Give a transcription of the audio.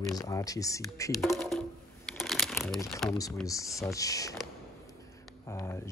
With RTCP, it comes with such